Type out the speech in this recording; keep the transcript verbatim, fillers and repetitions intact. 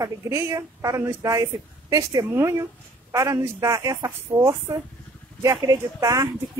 Alegria, para nos dar esse testemunho, para nos dar essa força de acreditar de que